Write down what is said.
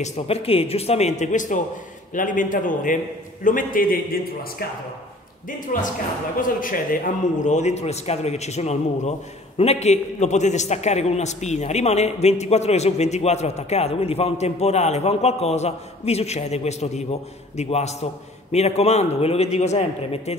Perché giustamente questo, l'alimentatore, lo mettete dentro la scatola. Dentro la scatola cosa succede a muro, dentro le scatole che ci sono al muro? Non è che lo potete staccare con una spina, rimane 24 ore su 24 attaccato, quindi fa un temporale, fa un qualcosa, vi succede questo tipo di guasto. Mi raccomando, quello che dico sempre, mettete